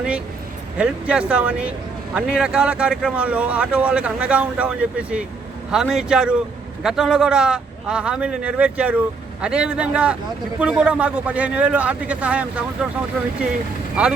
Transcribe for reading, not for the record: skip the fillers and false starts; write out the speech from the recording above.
Help చేస్తామని, అన్ని రకాల కార్యక్రమాల్లో ఆటో వాళ్ళకి అండగా ఉంటామని చెప్పేసి హామీ ఇచ్చారు. గతంలో కూడా ఆ హామీలు నెరవేర్చారు. అదేవిధంగా ఇప్పుడు కూడా మాకు 15,000 ఆర్థిక సహాయం సంవత్సరం సంవత్సరం ఇచ్చి.